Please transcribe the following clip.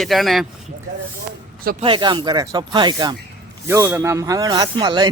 ટાણે સફાઈ કામ કરે, સફાઈ કામ. જો તમે આમ હાવેણો હાથમાં લઈને.